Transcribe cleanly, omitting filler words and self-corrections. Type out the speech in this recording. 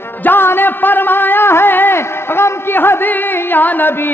जाने फरमाया है गम की हद या नबी।